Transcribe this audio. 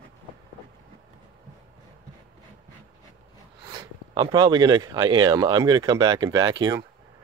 I'm gonna come back and vacuum.